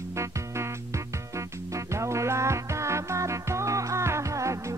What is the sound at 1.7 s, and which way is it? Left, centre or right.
Music, right.